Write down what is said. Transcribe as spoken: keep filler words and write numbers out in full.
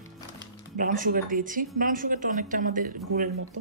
Brown sugar দিয়েছি। Brown সুগারটা অনেকটা আমাদের গুড়ের মতো।